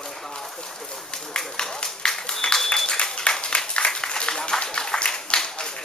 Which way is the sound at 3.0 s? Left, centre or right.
Left.